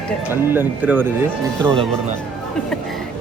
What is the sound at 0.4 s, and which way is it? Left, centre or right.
Speech, centre.